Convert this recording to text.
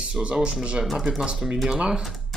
Załóżmy, że na 15 milionach.